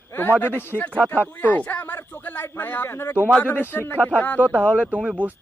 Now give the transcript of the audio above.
তোমার যদি শিক্ষা থাকতো, আমার চোখে লাইট মারলি কেন? তোমার যদি শিক্ষা থাকতো তাহলে তুমি বুঝতে।